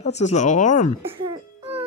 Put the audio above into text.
That's his little arm.